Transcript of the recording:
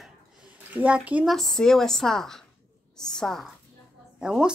E aqui nasceu essa é uma